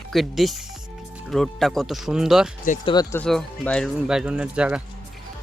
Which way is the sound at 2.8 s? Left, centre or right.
Centre.